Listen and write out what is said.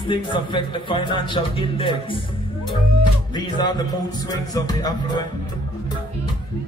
Things affect the financial index. These are the mood swings of the affluent.